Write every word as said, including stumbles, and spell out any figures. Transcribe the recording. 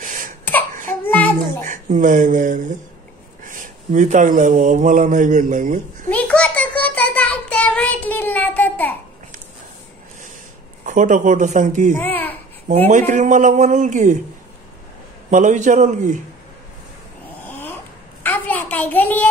लागलं. नाही नाही नाही, मी चांगला आहे बाबा, मला नाही वेळ लागलं. मी खोटं खोटं सांगते मैत्रिणीला तर. खोटं खोटं सांगती? हा. मग मैत्रीण मला म्हणाल की, मला विचारल की. आपल्या काय गली.